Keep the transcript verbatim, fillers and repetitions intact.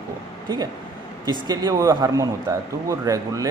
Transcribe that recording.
को, ठीक है। किसके लिए वो हार्मोन होता है? तो वो रेगुलेट।